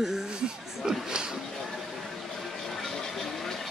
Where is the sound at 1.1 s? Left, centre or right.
Centre.